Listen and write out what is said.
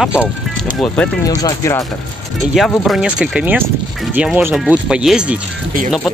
На пол, вот, поэтому мне нужен оператор. Я выбрал несколько мест, где можно будет поездить, но потом.